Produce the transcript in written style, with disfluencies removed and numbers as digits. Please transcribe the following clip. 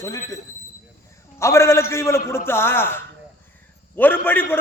சொல்லிட்டு அவர்களுக்கு இவளை கொடுத்தா ஒரு படி.